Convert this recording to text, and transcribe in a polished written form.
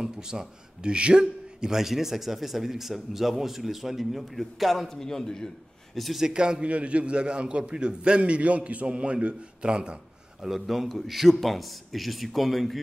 De jeunes, imaginez ce que ça fait, ça veut dire que nous avons sur les 70 millions plus de 40 millions de jeunes. Et sur ces 40 millions de jeunes, vous avez encore plus de 20 millions qui sont moins de 30 ans. Alors donc, je pense et je suis convaincu.